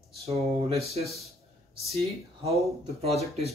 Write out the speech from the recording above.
So let's just see how the project is.